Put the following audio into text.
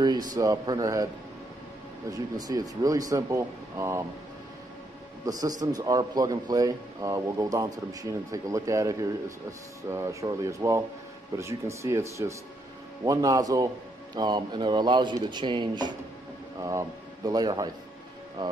Printerhead. As you can see, it's really simple. The systems are plug and play. We'll go down to the machine and take a look at it here shortly as well. But as you can see, it's just one nozzle, and it allows you to change the layer height.